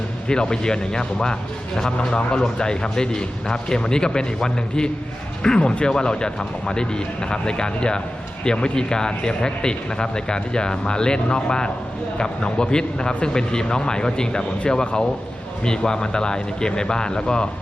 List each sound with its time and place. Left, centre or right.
0.3 s a man's voice: left